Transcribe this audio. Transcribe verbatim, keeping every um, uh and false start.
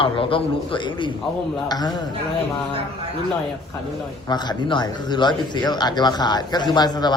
เอาเราต้องรู้ตัวเองดิ เอาผมแล้ว เออ น่าจะมานิดหน่อยครับขาดนิดหน่อย มาขาดนิดหน่อยก็คือร้อยสิบสี่อาจจะมาขาดก็คือมาสบ